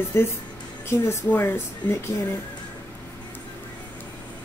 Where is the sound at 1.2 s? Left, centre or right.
Left.